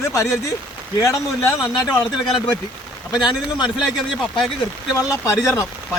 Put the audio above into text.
ഇത് പരിചരിച്ച് കേടൊന്നുമില്ലാതെ നന്നായിട്ട് വളർത്തിയെടുക്കാനായിട്ട് പറ്റി. അപ്പൊ ഞാനിതിൽ മനസ്സിലാക്കിയെന്ന് വെച്ചാൽ പപ്പായക്ക് കൃത്യമുള്ള പരിചരണം.